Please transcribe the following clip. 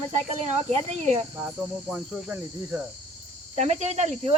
Cycle લઈને હવે ઘેર જઈએ. આ તો હું 500 રૂપિયા લીધી છે. તમે કેવી રીતે લીધી?